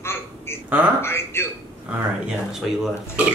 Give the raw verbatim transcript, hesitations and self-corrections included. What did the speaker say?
Huh? I do. Alright, yeah, that's why you left.